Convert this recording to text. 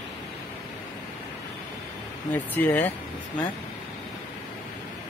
मिर्ची है इसमें।